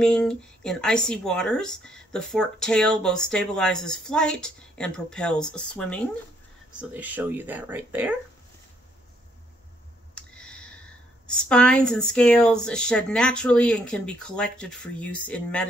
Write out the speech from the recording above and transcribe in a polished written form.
In icy waters, the forked tail both stabilizes flight and propels swimming. So they show you that right there. Spines and scales shed naturally and can be collected for use in medicine.